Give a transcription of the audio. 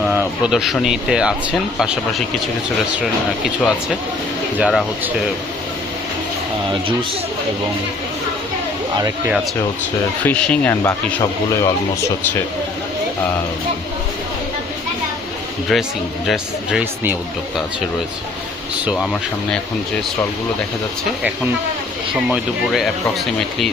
প্রদর্শনীতে আছেন। পাশাপাশি কিছু কিছু রেস্টুরেন্ট কিছু আছে যারা হচ্ছে জুস এবং আরেকটি আছে হচ্ছে ফিশিং অ্যান্ড বাকি সবগুলোই অলমোস্ট হচ্ছে ড্রেস নিয়ে উদ্যোক্তা আছে রয়েছে। সো আমার সামনে এখন যে স্টলগুলো দেখা যাচ্ছে, এখন সময় দুপুরে অ্যাপ্রক্সিমেটলি।